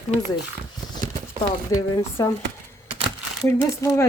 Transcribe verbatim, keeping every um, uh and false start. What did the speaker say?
Грузить. Так, дивимося. Хоч би слове.